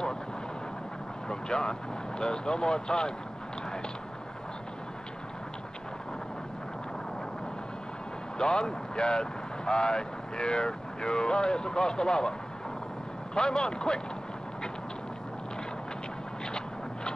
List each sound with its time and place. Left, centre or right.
1.3 s speech: left
8.4 s speech: left